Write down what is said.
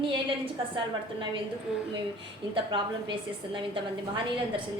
ఏళ్ళ నుంచి కష్టాలు పడుతున్నాం, ఎందుకు మేము ఇంత ప్రాబ్లం ఫేస్ చేస్తున్నాం, ఇంతమంది మహనీయులను దర్శనం.